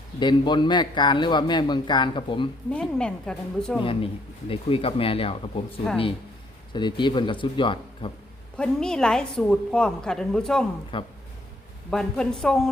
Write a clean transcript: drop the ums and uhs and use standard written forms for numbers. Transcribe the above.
เด่นบนแม่การหรือว่าแม่เมืองการครับผม แม่นแม่นค่ะท่านผู้ชม แม่นี่ได้คุยกับแม่แล้วครับผมสูตรนี้สถิติเพิ่นก็สุดยอดครับ เพิ่นมีหลายสูตรพร้อมค่ะท่านผู้ชม ครับ บันเพิ่นส่ง